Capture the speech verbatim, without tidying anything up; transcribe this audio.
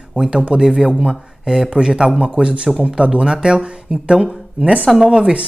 Ou então poder ver alguma, é, projetar alguma coisa do seu computador na tela. Então, nessa nova versão,